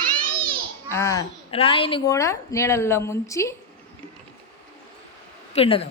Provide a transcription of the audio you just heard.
రాయిని కూడా నీళ్ళల్లో ముంచి పిండుదాం.